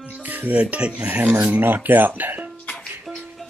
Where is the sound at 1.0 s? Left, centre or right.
Right.